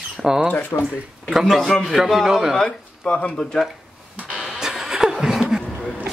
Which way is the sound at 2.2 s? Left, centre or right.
Centre.